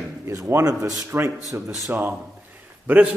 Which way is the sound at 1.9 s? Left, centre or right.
Right.